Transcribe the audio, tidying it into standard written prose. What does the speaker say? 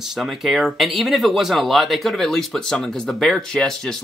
stomach hair. And even if it wasn't a lot, they could have at least put something, because the bare chest just